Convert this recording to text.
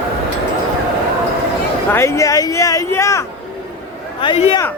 આઈ ગયા, આઈ ગયા, આઈ ગયા, આઈ ગયા.